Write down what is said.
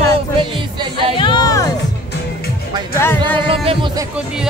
Feliz ella y yo. Solo nos vemos escondidas.